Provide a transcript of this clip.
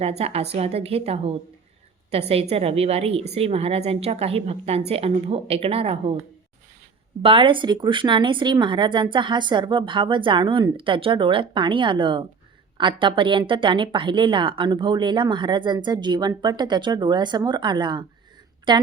आस्वाद घेत आहोत. तसेच रविवारी श्री महाराजांच्या काही भक्तांचे अनुभव ऐकणार आहोत. बाळ श्रीकृष्णाने श्री महाराजांचा हा सर्व भाव जाणून त्याच्या डोळ्यात पाणी आलं. आत्तापर्यंत त्याने पाहिलेला, अनुभवलेला महाराजांचा जीवनपट त्याच्या डोळ्यासमोर आला.